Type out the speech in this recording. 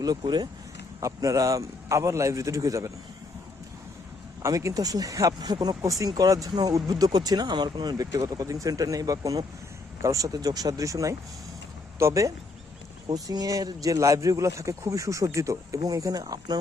করে আপনারা আবার লাইব্রেরিতে ঢুকে যাবেন। আমি কিন্তু আসলে আপনার কোনো কোচিং করার জন্য উদ্বুদ্ধ করছি না, আমার কোনো ব্যক্তিগত কোচিং সেন্টার নেই বা কোনো কারোর সাথে যোগসাদৃশ্য নাই। তবে কোচিংয়ের যে লাইব্রেরিগুলো থাকে খুবই সুসজ্জিত এবং এখানে আপনার